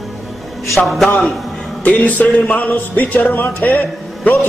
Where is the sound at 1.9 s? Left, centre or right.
Left.